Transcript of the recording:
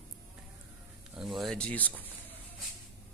Agora é disco.